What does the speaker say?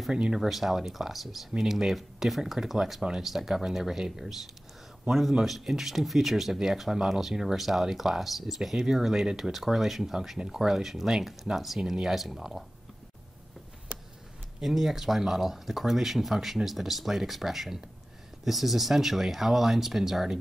Different universality classes, meaning they have different critical exponents that govern their behaviors. One of the most interesting features of the XY model's universality class is behavior related to its correlation function and correlation length not seen in the Ising model. In the XY model, the correlation function is the displayed expression. This is essentially how aligned spins are at a